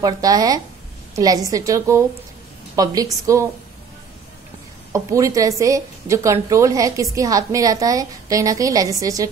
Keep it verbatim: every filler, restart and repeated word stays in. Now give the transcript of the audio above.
पड़ता है लेजिस्लेचर को, पब्लिक्स को, और पूरी तरह से जो कंट्रोल है किसके हाथ में रहता है, कहीं ना कहीं लेजिस्लेचर।